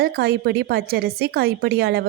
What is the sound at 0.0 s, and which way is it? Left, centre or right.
Speech, right.